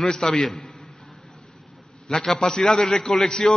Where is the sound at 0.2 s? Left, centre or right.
Centre.